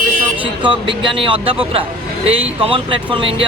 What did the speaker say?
গবেষক, শিক্ষক, বিজ্ঞানী, অধ্যাপকরা এই কমন প্ল্যাটফর্ম ইন্ডিয়া।